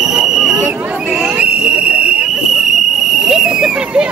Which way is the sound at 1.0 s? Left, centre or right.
Centre.